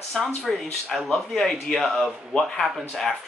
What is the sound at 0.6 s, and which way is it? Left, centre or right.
Speech, centre.